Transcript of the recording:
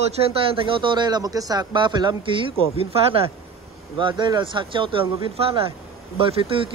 Trên tay anh Thành ô tô đây là một cái sạc 3,5 kg của VinFast này. Và đây là sạc treo tường của VinFast này, 7,4.